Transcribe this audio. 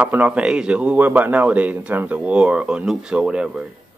Popping off in Asia. Who we worry about nowadays in terms of war or nukes or whatever?